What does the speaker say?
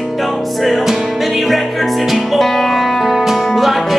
Don't sell many records anymore. Well, I